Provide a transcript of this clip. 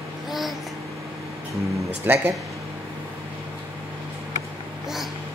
Is het lekker?